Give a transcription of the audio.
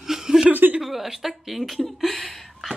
Żeby nie było aż tak pięknie.